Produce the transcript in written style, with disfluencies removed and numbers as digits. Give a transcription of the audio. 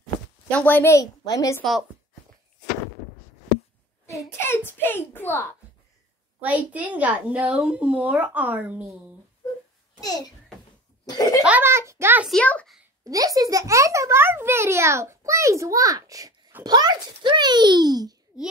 Don't blame me. Blame his fault. Intense pain clock. Clayton got no more army. Bye-bye, guys. This is the end of our video. Please watch part 3.